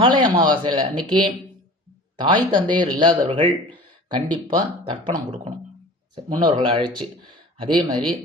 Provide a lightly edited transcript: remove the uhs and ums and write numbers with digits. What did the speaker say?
மகாளய அமாவாசையில் அன்னைக்கு தாய் தந்தையர் இல்லாதவர்கள் கண்டிப்பாக தர்ப்பணம் கொடுக்கணும், முன்னோர்களை அழைச்சி. அதே மாதிரி.